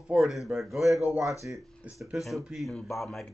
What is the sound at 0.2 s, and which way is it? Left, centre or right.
Speech, centre.